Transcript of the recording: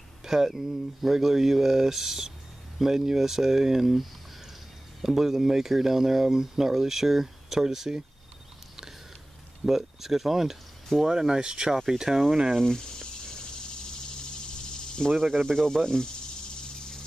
Patent, regular US, made in USA, and I believe the maker down there, I'm not really sure. It's hard to see. But it's a good find. What a nice choppy tone, and I believe I got a big old button.